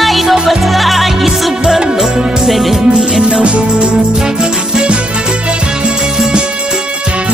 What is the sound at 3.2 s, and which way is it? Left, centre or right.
Music, right.